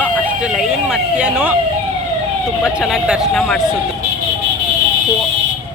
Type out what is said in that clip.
ಅಷ್ಟು ಲೈನ್ ಮಧ್ಯನೂ ತುಂಬ ಚೆನ್ನಾಗಿ ದರ್ಶನ ಮಾಡಿಸಿದ್ರು.